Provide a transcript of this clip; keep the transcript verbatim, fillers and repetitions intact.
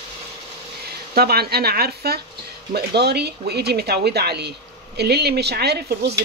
طبعا أنا عارفه مقداري وايدي متعوده عليه. اللي اللي مش عارف الرز.